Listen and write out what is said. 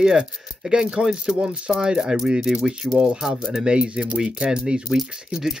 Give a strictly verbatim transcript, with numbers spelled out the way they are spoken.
Here. Again, coins to one side. I really do wish you all have an amazing weekend. These weeks seem to